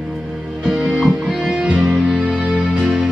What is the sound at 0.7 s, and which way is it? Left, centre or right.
Music, centre.